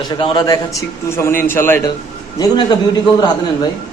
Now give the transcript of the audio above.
দর্শক আমরা দেখাচ্ছি একটু সামনে ইনশাল্লাহ। এটার যে কোনো একটা বিউটি কবুতর হাতে নেন ভাই।